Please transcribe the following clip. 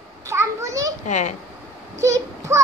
আমি বলি। হ্যাঁ।